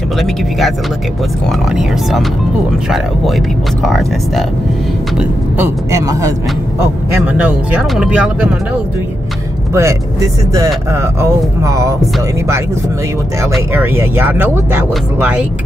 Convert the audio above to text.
But let me give you guys a look at what's going on here. So I'm trying to avoid people's cars and stuff. But oh, and my husband. Oh, and my nose. Y'all don't want to be all up in my nose, do you? But this is the old mall. So anybody who's familiar with the LA area, y'all know what that was like.